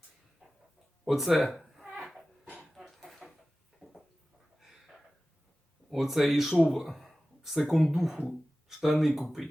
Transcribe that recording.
Оце йшов в секундуху штани купить.